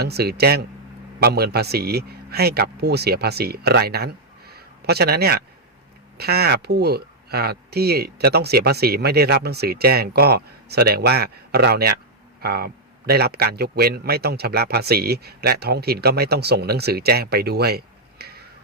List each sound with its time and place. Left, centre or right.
0.0 s a man's voice: right